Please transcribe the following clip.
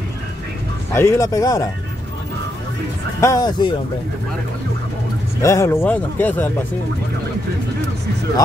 Ahí sí la pegara. Ah, sí, hombre. Déjalo bueno, que ese es el vacío.